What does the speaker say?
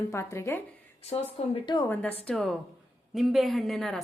ಪಾತ್ರೆಗೆ ಸೋಸ್ಕೊಂಡ್ಬಿಟ್ಟು ಒಂದಷ್ಟು ನಿಂಬೆ ಹಣ್ಣಿನ ರಸ.